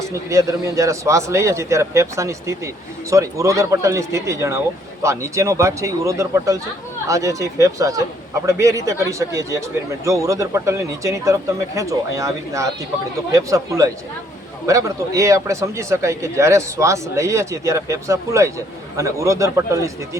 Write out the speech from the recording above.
શ્વાસની ક્રિયા દરમિયાન જ્યારે શ્વાસ લઈએ છીએ ત્યારે ફેફસાની સ્થિતિ, સોરી, ઉરોદર પટલની સ્થિતિ જણાવો. તો આ નીચેનો ભાગ છે એ ઉરોદર પટલ છે, આ જે છે એ ફેફસા છે. આપણે બે રીતે કરી શકીએ છીએ એક્સપેરિમેન્ટ. જો ઉરોદર પટલની નીચેની તરફ તમે ખેંચો અહીંયા આવી રીતના હાથથી પકડી, તો ફેફસા ફૂલાય છે, બરાબર? તો એ આપણે સમજી શકાય કે જ્યારે શ્વાસ લઈએ છીએ ત્યારે ફેફસા ફૂલાય છે અને ઉરોદર પટલની સ્થિતિ.